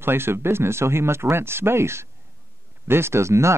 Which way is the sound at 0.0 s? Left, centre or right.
Right.